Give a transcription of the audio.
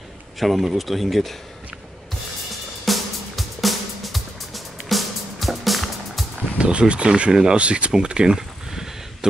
Schauen wir mal, wo es da hingeht. Da soll es zu einem schönen Aussichtspunkt gehen. Da